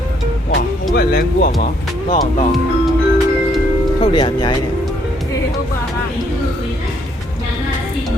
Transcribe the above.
ဝါဟိုဘက်လမ်းကူအောင်မတော့တော့ထုတ်တယ်အများကြီးနဲ့ အေးဟုတ်ပါလား။